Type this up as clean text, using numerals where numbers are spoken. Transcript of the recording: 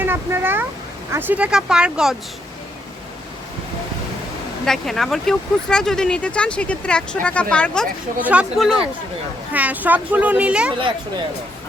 আপনারা 80 টাকা পার গজ। দেখেন, আবার কেউ খুচরা যদি নিতে চান সেক্ষেত্রে 100 টাকা পার গজ। সবগুলো, হ্যাঁ, সবগুলো নিলে 100 টাকা।